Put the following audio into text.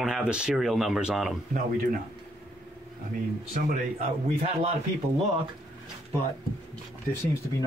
Have the serial numbers on them. No, we do not. I mean, somebody, we've had a lot of people look, but there seems to be no.